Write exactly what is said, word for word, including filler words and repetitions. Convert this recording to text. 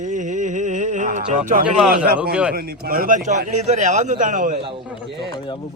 ચોકડી. બરોબર, ચોકડી તો રહેવાનું તાણ હવે.